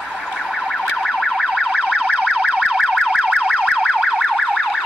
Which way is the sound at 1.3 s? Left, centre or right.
Centre.